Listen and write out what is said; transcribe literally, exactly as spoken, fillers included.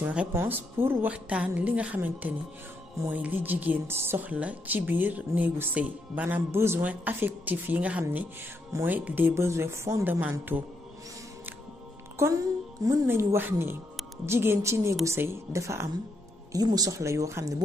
Réponse pour waxtaan li nga xamante ni mooy li jigéen soxla ci biir néegu sëy, maanaam besoin affectif yi nga xam ni mooy des besoins fondamentaux. Kon mën nañu wax ni jigéen ci néegu sëy dafa am yi mu soxla yoo xam ne.